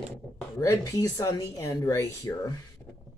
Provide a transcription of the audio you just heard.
Red piece on the end right here.